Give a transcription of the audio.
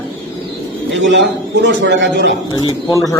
এগুলা 1500 টাকা জোড়া। 1500।